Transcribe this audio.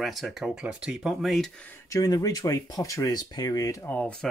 Loretta Coalcleugh teapot made during the Ridgeway Potteries period of